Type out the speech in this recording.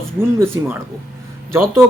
গুণ বেশি মারবো। যত।